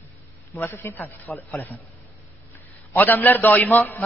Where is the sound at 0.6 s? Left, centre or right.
Left.